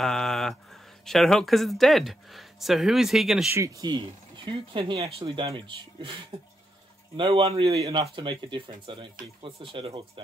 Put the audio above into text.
Shadowhawk because it's dead. So who is he going to shoot here? Who can he actually damage? No one really enough to make a difference, I don't think. What's the Shadowhawk's damage?